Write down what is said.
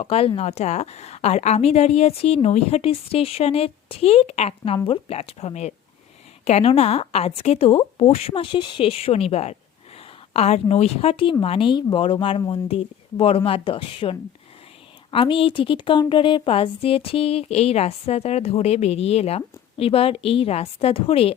সকাল 9টা, আর আমি দাঁড়িয়ে আছি নৈহাটি স্টেশনের ঠিক 1 নম্বর প্ল্যাটফর্মের। কেননা আজকে তো পৌষ মাসের শেষ শনিবার, আর নৈহাটি মানেই বড়মার মন্দির, বড়মার দর্শন। আমি এই টিকিট কাউন্টারের পাশ দিয়ে ঠিক এই রাস্তাটা ধরে বেরিয়ে এলাম। এবার এই রাস্তা ধরে।